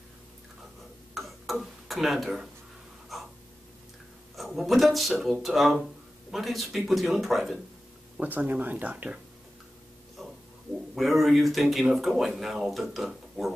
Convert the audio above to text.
Commander, with that settled, might I speak with you in private? What's on your mind, Doctor? Where are you thinking of going now that the world